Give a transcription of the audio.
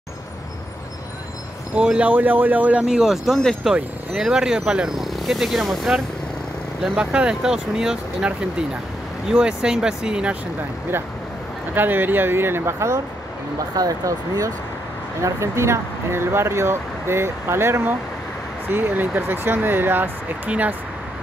Hola, hola, hola, hola amigos, ¿dónde estoy? En el barrio de Palermo. ¿Qué te quiero mostrar? La Embajada de Estados Unidos en Argentina. US Embassy in Argentina. Mirá, acá debería vivir el embajador, la Embajada de Estados Unidos en Argentina, en el barrio de Palermo, ¿sí? En la intersección de las esquinas.